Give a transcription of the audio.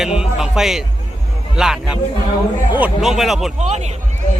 เป็นบั้งไฟล้านครับ โอ้ ลงไปแล้วพุ่น